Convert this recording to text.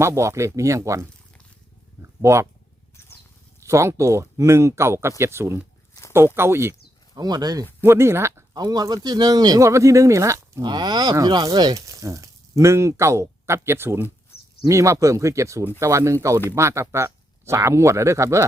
มาบอกเลขแม่เฮียงก่อน บอกสองตัว 19 กับ 70 โตเก่าอีก เอางวดใดนี่ งวดนี้ละ เอางวดวันที่ 1 นี่ งวดวันที่ 1 นี่ละ อ้าว พี่น้องเอ้ย 19 กับ 70 มีมาเพิ่มคือ 70 แต่ว่า 19 นี่มาตั้งแต่สามงวดแล้วเด้อครับเด้อ